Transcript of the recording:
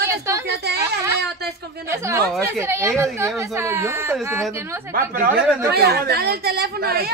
Desconfías de ella y ella está desconfiando de No, es que ellos dijeron solo, yo no estoy desconfiando. Va, pero ahora Dijeron de que Oye, dale el teléfono a ella.